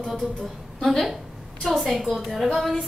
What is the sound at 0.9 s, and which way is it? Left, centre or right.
A woman's voice, centre.